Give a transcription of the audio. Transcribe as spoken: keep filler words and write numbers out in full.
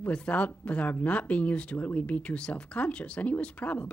Without, with our not being used to it, we'd be too self-conscious, and he was probably.